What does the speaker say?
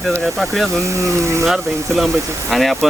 त्याचा काय पाकळी अजून अर्धा इंच लांबायची. आणि आपण.